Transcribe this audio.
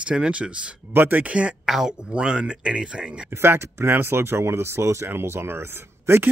10 inches, but they can't outrun anything. In fact, banana slugs are one of the slowest animals on earth. They can